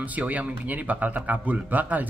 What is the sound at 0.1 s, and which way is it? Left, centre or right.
Speech, right.